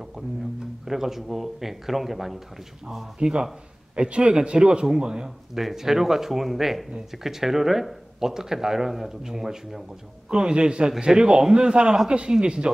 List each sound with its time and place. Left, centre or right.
0.8 s speech: centre
3.2 s a man's voice: right
5.5 s speech: centre
10.3 s a man's voice: right